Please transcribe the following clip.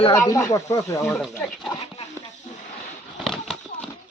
দিন কষ্ট আছে আমার।